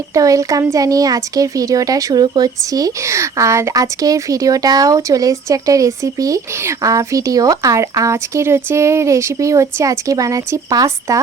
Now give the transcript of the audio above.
একটা welcome জানিয়ে আজকের ভিডিওটা শুরু করছি। আর আজকের ভিডিওটাও চলে এসেছে একটা রেসিপি ভিডিও। আর আজকের হচ্ছে রেসিপি হচ্ছে আজকে বানাচ্ছি পাস্তা।